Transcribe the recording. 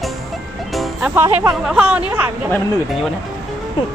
อ่ะพ่อให้พ่อพ่อนี่ถ่ายไปด้วย ทำไมมันหนืดอย่างนี้วะเนี่ย